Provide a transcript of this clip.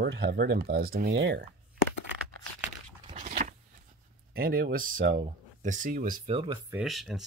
Hovered and buzzed in the air. And it was so. The sea was filled with fish and